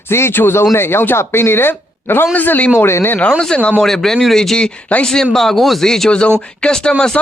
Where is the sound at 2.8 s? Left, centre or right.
Left.